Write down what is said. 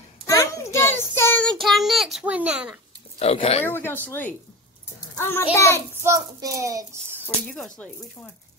I'm gonna stay in the cabinets with Nana. Okay. And where are we going to sleep? On my bed. In the bunk beds. Where are you going to sleep? Which one?